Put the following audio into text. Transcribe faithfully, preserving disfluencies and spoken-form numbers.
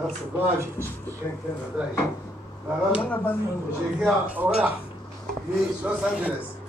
הרב סבן, כן, כן, ודאי. והרב שהגיע אורח מלוס אנג'לס.